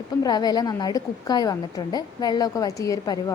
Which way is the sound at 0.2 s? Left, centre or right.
Centre.